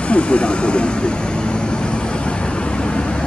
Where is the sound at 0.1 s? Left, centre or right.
Left.